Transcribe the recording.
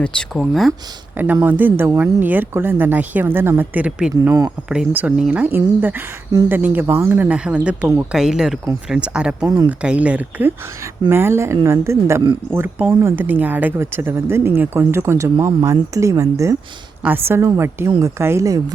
வச்சுக்கோங்க. நம்ம வந்து இந்த 1 இயர்க்குள்ளே இந்த நகையை வந்து நம்ம திருப்பிடணும் அப்படின்னு சொன்னீங்கன்னா, இந்த நீங்கள் வாங்கின நகை வந்து இப்போ உங்கள் கையில் இருக்கும் ஃப்ரெண்ட்ஸ். அரை பவுன் உங்கள் கையில் இருக்குது. மேலே வந்து இந்த ஒரு பவுன் வந்து நீங்கள் அடகு வச்சதை வந்து நீங்கள் கொஞ்சம் கொஞ்சமாக மந்த்லி வந்து அசலும் வட்டியும் உங்கள் கையில்.